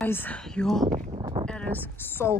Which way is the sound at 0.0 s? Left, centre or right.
Centre.